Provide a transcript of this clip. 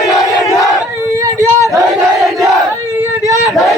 NTR! NTR!